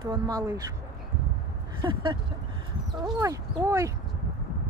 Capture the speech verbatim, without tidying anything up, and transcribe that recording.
Вон малыш. Ой, ой.